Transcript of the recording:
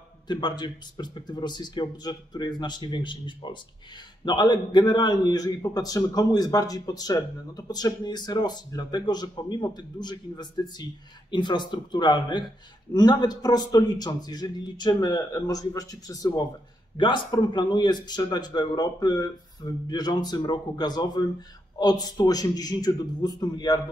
Tym bardziej z perspektywy rosyjskiego budżetu, który jest znacznie większy niż polski. No ale generalnie, jeżeli popatrzymy, komu jest bardziej potrzebny, no to potrzebny jest Rosji, dlatego że pomimo tych dużych inwestycji infrastrukturalnych, nawet prosto licząc, jeżeli liczymy możliwości przesyłowe, Gazprom planuje sprzedać do Europy w bieżącym roku gazowym od 180 do 200 miliardów.